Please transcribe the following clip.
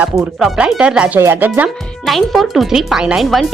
Solapur. Proprietor Rajayya Gajjam, 94235912.